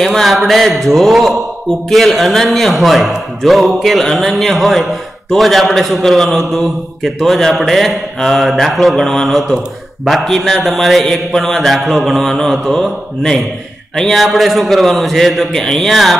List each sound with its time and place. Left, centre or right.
0.0 s a man's voice: centre